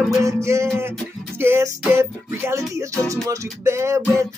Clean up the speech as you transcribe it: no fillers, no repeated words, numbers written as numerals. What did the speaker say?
With, yeah. Scared stiff, reality is just too much to bear with.